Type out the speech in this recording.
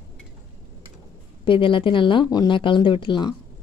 இப்போ இது எல்லாத்தையும் நல்லா ஒன்றா கலந்து விட்டுடலாம்.